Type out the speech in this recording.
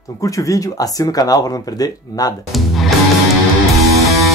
Então curte o vídeo, assina o canal para não perder nada.